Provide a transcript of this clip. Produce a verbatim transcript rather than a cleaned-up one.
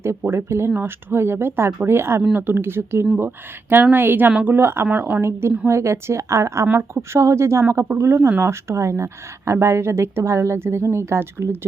পরে ফেলে নষ্ট হয়ে যাবে, তারপরে আমি নতুন কিছু কিনবো। কেননা এই জামাগুলো আমার অনেক দিন হয়ে গেছে, আর আমার খুব সহজে জামা কাপড়গুলো না নষ্ট হয় না। আর বাইরেটা দেখতে ভালো লাগছে দেখুন এই গাছগুলোর।